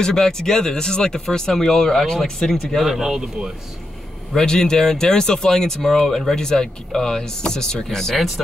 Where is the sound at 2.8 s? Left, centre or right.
Centre.